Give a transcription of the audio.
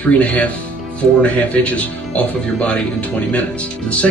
3.5, 4.5 inches off of your body in 20 minutes. The second